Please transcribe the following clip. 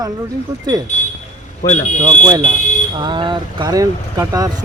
Unloading করতে। কয়লা। তো কয়লা আর কারেন্ট কাটার।